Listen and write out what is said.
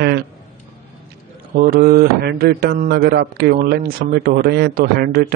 हैं। और hand written अगर आपके ऑनलाइन सबमिट हो रहे हैं तो हैंड रिटन।